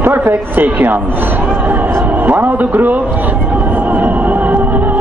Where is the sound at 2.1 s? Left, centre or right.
Right.